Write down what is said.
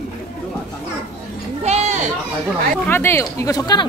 아, 네. 이거 젓가락.